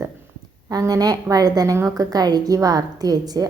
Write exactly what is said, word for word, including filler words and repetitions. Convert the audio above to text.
അങ്ങനെ വഴുതനങ്ങൊക്കെ കഴുകി വാർത്തി വെച്ച്.